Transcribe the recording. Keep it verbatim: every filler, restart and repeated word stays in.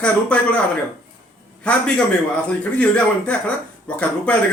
రూపాయి కూడా అడగరు. హ్యాపీగా మేము అసలు ఇక్కడి నుంచి వెళ్ళామంటే అక్కడ ఒక్క రూపాయి అడగరు.